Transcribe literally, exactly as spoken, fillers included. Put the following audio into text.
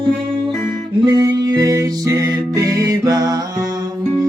မင်းရွေးချယ်ပေးပါ။